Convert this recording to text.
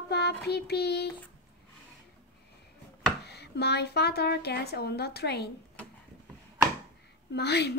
Papa, pee pee. My father gets on the train. My